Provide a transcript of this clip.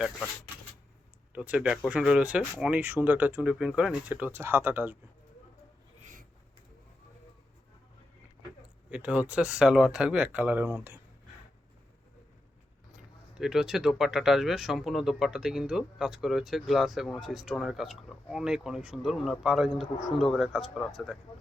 Back part, এটা হচ্ছে back পোর্শনটা রয়েছে, অনেক সুন্দর একটা চুনরি প্রিন্ট করা। নিচেটা হচ্ছে হাতাটা আসবে। এটা হচ্ছে সালোয়ার থাকবে এক কালারের মধ্যে। তো এটা হচ্ছে দোপাট্টাটা আসবে, সম্পূর্ণ দোপাট্টাতে কিন্তু কাজ করা হয়েছে, গ্লাস এবং হচ্ছে স্টোনের কাজ করা, অনেক অনেক সুন্দর। ওনার পাড়া কিন্তু খুব সুন্দর করে কাজ করা আছে দেখেন।